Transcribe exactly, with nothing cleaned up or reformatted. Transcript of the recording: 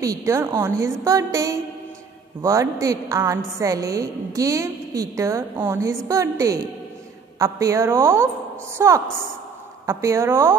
Peter on his birthday? What did Aunt Sally give Peter on his birthday? A pair of socks. A pair of